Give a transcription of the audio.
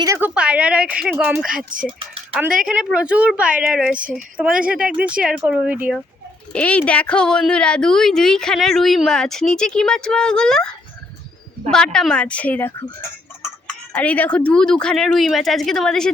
এই দেখো পায়রারা এখানে গম খাচ্ছে। আমাদের এখানে প্রচুর পায়রা রয়েছে, তোমাদের সাথে একদিন শেয়ার করবো ভিডিও। এই দেখো বন্ধুরা, দুইখানা রুই মাছ। নিচে কি মাছ মা ওগুলো? বাটা মাছ। এই দেখো, আর এই দেখো দুখানা রুই মাছ। আজকে তোমাদের সাথে।